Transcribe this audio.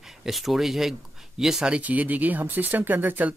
Storage है, ये सारी चीज़ें दी गई। हम सिस्टम के अंदर चलते।